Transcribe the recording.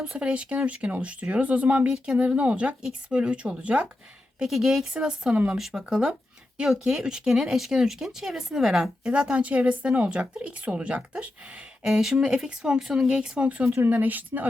Bu sefer eşkenar üçgen oluşturuyoruz. O zaman bir kenarı ne olacak? X bölü 3 olacak. Peki gx'i nasıl tanımlamış bakalım? Diyor ki üçgenin eşkenar üçgenin çevresini veren. Zaten çevresi de ne olacaktır? X olacaktır. Şimdi fx fonksiyonun gx fonksiyonu türünden eşitini.